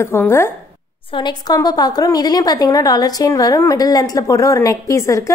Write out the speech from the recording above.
So next combo பார்க்குறோம். இதுலேயும் பார்த்தீங்கன்னா டாலர் செயின் வரும். மிடில் லென்த்தில் போடுற ஒரு நெக் பீஸ் இருக்குது.